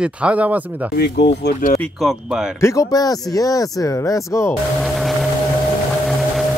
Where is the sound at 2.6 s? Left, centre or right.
Left.